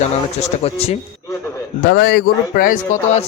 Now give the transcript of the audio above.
জানানোর চেষ্টা করছি। দাদা, এই গরুর প্রাইস কত আছে?